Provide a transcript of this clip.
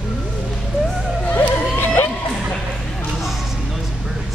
Some noisy birds.